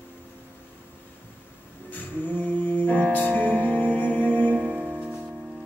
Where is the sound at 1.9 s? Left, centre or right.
Left.